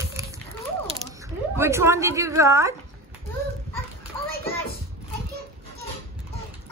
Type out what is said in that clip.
Cool. Which one did you got? Ooh, oh my gosh! I can't get.